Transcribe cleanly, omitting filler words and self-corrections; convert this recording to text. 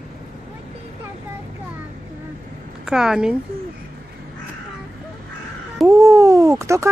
Камень. У, кто